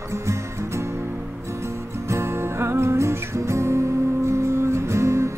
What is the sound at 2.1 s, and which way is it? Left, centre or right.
Music, right.